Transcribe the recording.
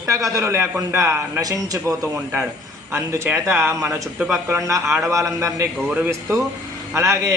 ఇష్టగతులు లేకుండా నశించిపోతూ ఉంటాడు. అందుచేత మన చుట్టుపక్కలున్న ఆడవాళ్ళందరినీ గౌరవిస్తూ అలాగే.